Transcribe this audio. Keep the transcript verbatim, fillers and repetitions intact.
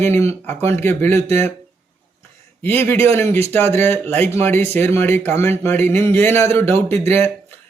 ನಿಮ್ಮ ಅಕೌಂಟ್ಗೆ ಬೀಳುತ್ತೆ. ಈ ವಿಡಿಯೋ ನಿಮ್ಗೆ ಇಷ್ಟ ಆದರೆ ಲೈಕ್ ಮಾಡಿ, ಶೇರ್ ಮಾಡಿ, ಕಾಮೆಂಟ್ ಮಾಡಿ. ನಿಮ್ಗೆ ಏನಾದರೂ ಡೌಟ್ ಇದ್ದರೆ.